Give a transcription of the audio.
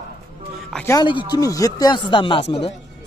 Aka, haligi 2007 ham sizdan emasmidi?